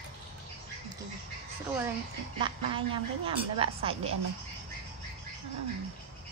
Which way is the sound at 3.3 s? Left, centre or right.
Centre.